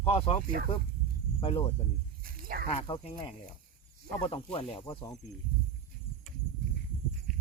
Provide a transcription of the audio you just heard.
พอ2 ปีปุ๊บ ไปโหลดบัดนี้ หากเขาแข็งแรงแล้ว เขาบ่ต้องพรวนแล้วพอ2 ปี